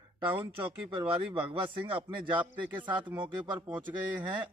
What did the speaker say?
Town चौकी प्रभारी भगवत सिंह अपने जाब्ते के साथ मौके पर पहुंच गए हैं।